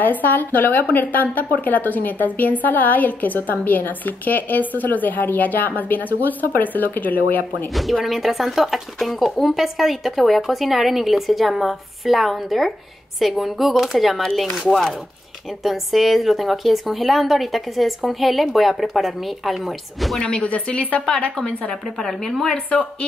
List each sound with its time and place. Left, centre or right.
0.0 s a woman's voice: left
7.7 s a woman's voice: centre
14.7 s a woman's voice: centre
15.6 s a woman's voice: centre
20.2 s speech: left
21.4 s a woman's voice: centre
22.0 s a woman's voice: centre
22.7 s speech: left